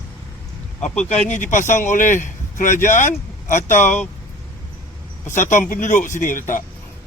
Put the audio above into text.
Apakah ini dipasang oleh kerajaan atau persatuan penduduk sini letak?